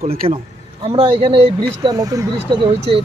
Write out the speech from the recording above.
করলেন কেন? আমরা এখানে এই ব্রিজটা, নতুন ব্রিজটা যে হয়েছে।